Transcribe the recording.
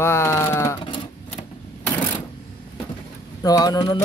Nó.